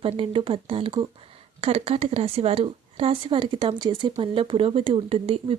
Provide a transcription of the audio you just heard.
12, 14. కర్కాటక రాశివారు. రాశివారికి తాము చేసే పనిలో పురోగతి ఉంటుంది. మీ